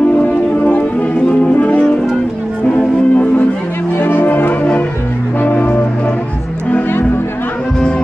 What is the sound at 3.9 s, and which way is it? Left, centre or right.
Music, left.